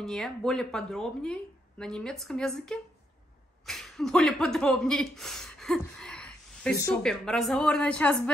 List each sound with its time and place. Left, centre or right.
0.0 s speech: centre